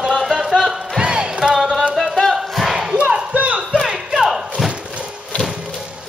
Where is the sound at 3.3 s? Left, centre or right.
Right.